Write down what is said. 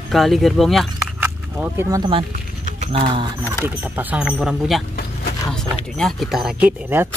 Kali gerbongnya. Oke teman-teman. Nah, nanti kita pasang rambu-rambunya. Nah, selanjutnya kita rakit rel.